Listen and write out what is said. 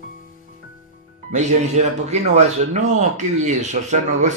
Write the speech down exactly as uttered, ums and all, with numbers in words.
Me dice mi señora, ¿por qué no vas? No, qué bien, Sossano.